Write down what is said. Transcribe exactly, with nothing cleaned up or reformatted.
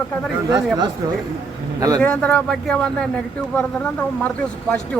ಯಾಕಂದ್ರೆ ಇದೇನು ಎಬ್ಬಿಸ್ತೀರಿ? ವಿಜಯೇಂದ್ರ ಬಗ್ಗೆ ಒಂದು ನೆಗೆಟಿವ್ ಬರೆದ್ರಂದ್ರೆ ಮರು ದಿವಸ ಪಾಸಿಟಿವ್.